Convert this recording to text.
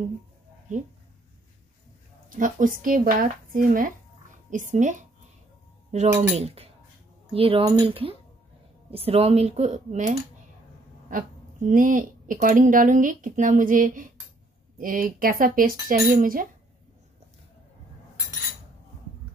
ये। उसके बाद से मैं इसमें रॉ मिल्क, ये रॉ मिल्क है, इस रॉ मिल्क को मैं अपने अकॉर्डिंग डालूंगी, कितना मुझे कैसा पेस्ट चाहिए मुझे।